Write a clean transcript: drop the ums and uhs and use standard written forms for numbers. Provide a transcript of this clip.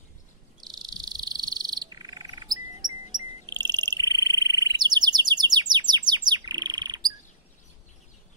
(no speech)